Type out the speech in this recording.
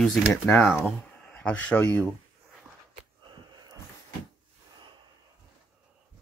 Using it now. I'll show you.